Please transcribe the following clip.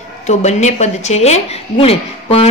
તો બંને પદ છે એ ગુણે પણ.